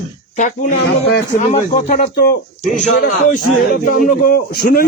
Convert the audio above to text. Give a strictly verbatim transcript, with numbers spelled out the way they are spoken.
থাকবো না। আমার- আমার কথাটা তো যেটা কইছি এটা তো আপনাকে শুনেই।